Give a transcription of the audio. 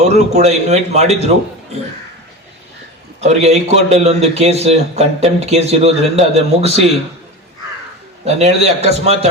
ಅವರು ಕೂಡ ಇನ್ವೈಟ್ ಮಾಡಿದ್ರು. ಅವರಿಗೆ ಹೈಕೋರ್ಟಲ್ಲಿ ಒಂದು case, contempt case ಇರೋದ್ರಿಂದ ಅದನ್ನು ಮುಗಿಸಿ ನಾನು ಹೇಳಿದೆ, ಅಕಸ್ಮಾತ್.